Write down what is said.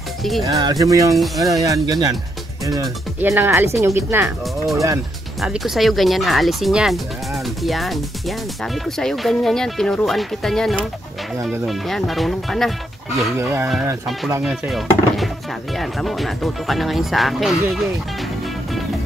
Sige. Ayan, alisin mo yung, ano, yan, ganyan. Yan, yan. Yan lang aalisin yung gitna. Oo, yan. Sabi ko sa'yo, ganyan aalisin yan. Yan. Yan, yan. Sabi ko sa'yo, ganyan yan. Tinuruan kita niyan, no? Yan, ganun. Yan, marunong ka na. Sige, sige, yan, yan. 10 lang yan sa'yo. Ayan, sabi yan. Tamo, natuto ka na ngayon sa akin. Sige, sige.